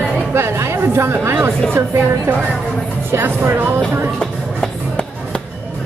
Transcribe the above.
But I have a drum at my house. It's her favorite toy. She asks for it all the time.